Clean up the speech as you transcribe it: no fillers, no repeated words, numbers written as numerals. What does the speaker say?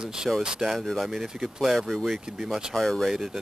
Show his standard. I mean, if he could play every week, he'd be much higher rated.